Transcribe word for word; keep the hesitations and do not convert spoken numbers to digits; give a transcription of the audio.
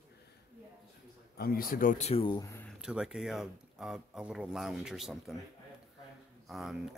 Um, used to go to to like a, uh, a, a little lounge or something. Um,